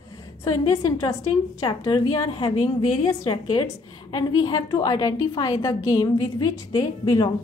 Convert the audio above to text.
So in this interesting chapter we are having various rackets and we have to identify the game with which they belong.